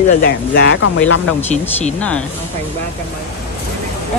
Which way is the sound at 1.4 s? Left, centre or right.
Left.